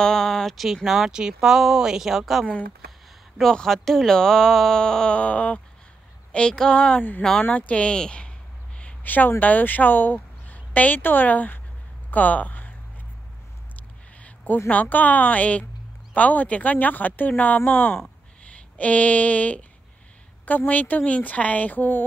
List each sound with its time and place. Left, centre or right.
0.0 s a sound: centre
0.8 s speech: centre
3.6 s speech: centre
5.1 s a woman's voice: left
6.3 s speech: left
7.0 s a woman's voice: left
9.0 s speech: left
14.2 s a woman's voice: left